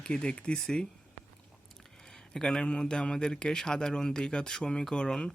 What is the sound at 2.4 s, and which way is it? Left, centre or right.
Speech, centre.